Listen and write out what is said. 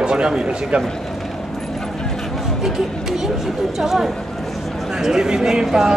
El sin camino. Qué lentitud, chaval.